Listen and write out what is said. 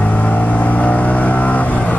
(no speech)